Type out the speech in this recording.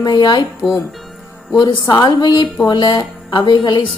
போம். ஒரு சால்வையைப் போல அவைகளை.